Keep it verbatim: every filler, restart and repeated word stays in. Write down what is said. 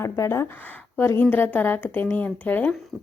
ಮಾಡಬೇಡ, ಹೊರ್ಗಿಂದ್ರ ತರಾಕತ್ತೇನಿ ಅಂಥೇಳಿ.